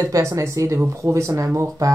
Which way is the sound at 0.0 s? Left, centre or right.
Right.